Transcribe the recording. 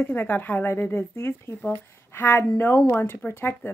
Thing that got highlighted is these people had no one to protect them.